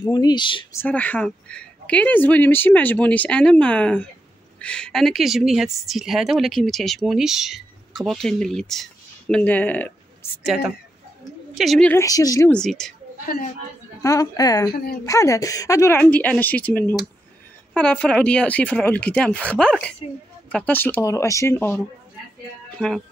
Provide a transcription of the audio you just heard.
عجبونيش بصراحة، كاينين زوينين ماشي ما عجبونيش. أنا كيعجبني هذا ال style هذا، ولكن ما تعجبونيش قبوطين من اليد من السداده. تعجبني غير حشي رجلي ونزيد. بحال هذا. ها بحال هاد. هادو راه عندي أنا شريت منهم، راه فرعوا ليا، تيفرعوا القدام في خبارك 19 اورو، 20 اورو. ها.